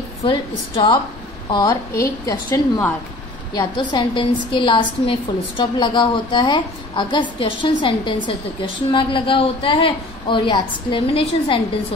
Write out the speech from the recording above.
Full stop और एक question mark. या तो सेंटेंस के लास्ट में फुल स्टॉप लगा होता है, अगर क्वेश्चन सेंटेंस है तो क्वेश्चन मार्क लगा होता है, और या एक्सक्लेमेशन सेंटेंस।